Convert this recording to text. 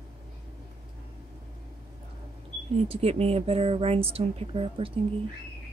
I need to get me a better rhinestone picker-upper thingy.